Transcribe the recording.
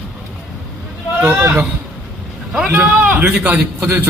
너 이렇게까지 커질 줄.